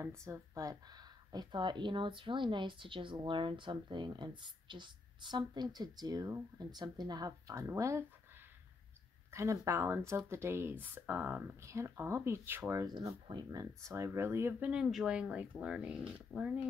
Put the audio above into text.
But I thought, you know, it's really nice to just learn something and just something to do and something to have fun with. Kind of balance out the days. Can't all be chores and appointments. So I really have been enjoying like learning.